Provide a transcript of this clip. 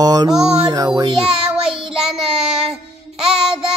قالوا يا ويلنا هذا.